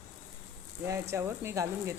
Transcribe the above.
या ह्याच्यावर मी घालून घेते.